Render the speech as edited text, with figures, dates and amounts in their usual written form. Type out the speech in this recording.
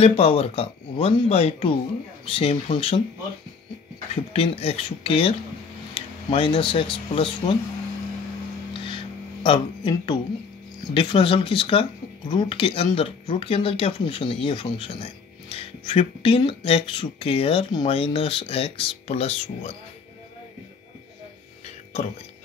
Power का 1/2 same function 15x square minus x plus 1, अब into differential किसका, root के अंदर, रूट के अंदर क्या फंक्शन है, ये फंक्शन है 15x square minus x plus 1। करो भाई।